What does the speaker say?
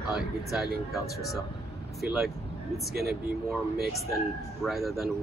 Italian culture. So I feel like it's gonna be more mixed than rather than.